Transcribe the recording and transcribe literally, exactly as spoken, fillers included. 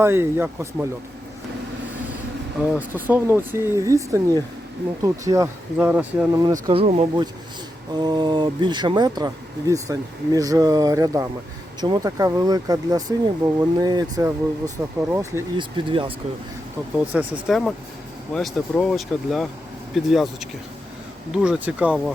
Як космольот. Е, Стосовно цієї відстані, ну тут я зараз я вам не скажу, мабуть, е, більше метра відстань між е, рядами. Чому така велика для синіх? Бо вони це високорослі і з підв'язкою. Тобто оця система, бачите, проволочка для підв'язочки. Дуже цікаво.